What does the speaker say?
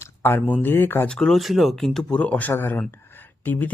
আর মন্দিরের কাজগুলোও ছিল কিন্তু পুরো অসাধারণ। টিভিতে।